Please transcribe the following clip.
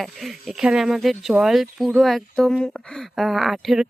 এখানে আমাদের জল পুরো একদম 18।